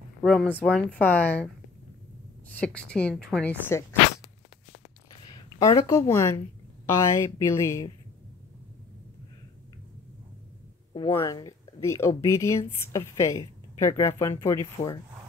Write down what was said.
Romans 1:5, 16:26. Article 1. I believe. 1. The obedience of faith. Paragraph 144.